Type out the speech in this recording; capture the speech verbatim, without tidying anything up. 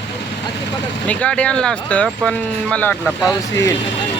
मी गाडी आणला असतं, पण मला वाटलं पाऊस येईल.